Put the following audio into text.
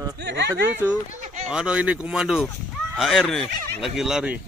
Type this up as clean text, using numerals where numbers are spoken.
Cucu. Aduh, ini komando HR nih lagi lari.